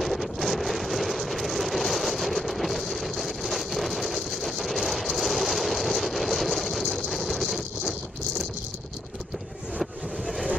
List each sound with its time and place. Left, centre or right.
0.0 s vehicle: centre
9.8 s boat: centre